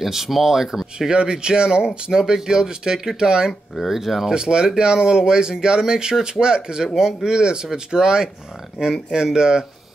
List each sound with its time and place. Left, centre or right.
0.0 s speech: centre
4.3 s speech: centre